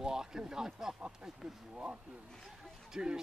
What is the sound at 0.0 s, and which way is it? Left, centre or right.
Speech, centre.